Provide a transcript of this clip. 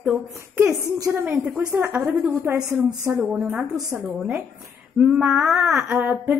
Che sinceramente questo avrebbe dovuto essere un salone, un altro salone, ma per